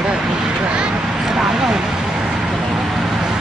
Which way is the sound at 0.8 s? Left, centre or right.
Centre.